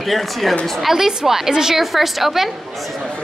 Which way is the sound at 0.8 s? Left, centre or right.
Centre.